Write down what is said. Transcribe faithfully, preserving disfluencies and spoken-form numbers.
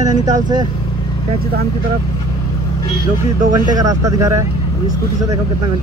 नैनीताल से कैंची धाम की तरफ, जो कि दो घंटे का रास्ता दिखा रहा है। स्कूटी से देखो कितना घंटा।